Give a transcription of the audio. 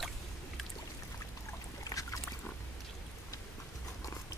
(no speech)